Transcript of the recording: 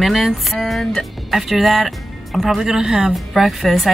Minutes, and after that, I'm probably gonna have breakfast.